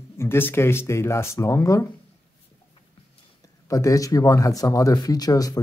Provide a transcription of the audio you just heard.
In this case, they last longer. But the HB1 had some other features. For